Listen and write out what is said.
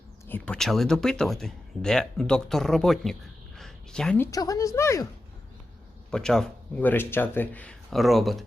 І почали допитувати, де доктор Роботнік. Я нічого не знаю, почав верещати робот.